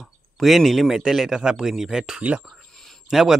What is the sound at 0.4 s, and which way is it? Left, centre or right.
Speech, centre.